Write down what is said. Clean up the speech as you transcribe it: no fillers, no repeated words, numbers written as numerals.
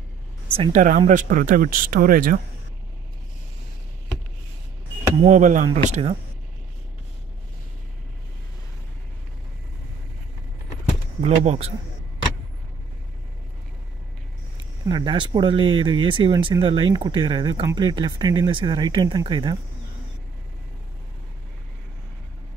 Centre ಆರ್ಮ್ರೆಸ್ಟ್ ಬರುತ್ತೆ with storage, movable ಆರ್ಮ್ರೆಸ್ಟ್ ಇದು. Glove box. ಇನ್ನು ಡ್ಯಾಶ್ ಬೋರ್ಡಲ್ಲಿ ಇದು AC ವೆಂಟ್ಸಿಂದ ಲೈನ್ ಕೊಟ್ಟಿದ್ದಾರೆ. ಇದು ಕಂಪ್ಲೀಟ್ ಲೆಫ್ಟ್ ಹ್ಯಾಂಡಿಂದ ಸೀದಾ ರೈಟ್ ಹ್ಯಾಂಡ್ ತನಕ ಇದೆ.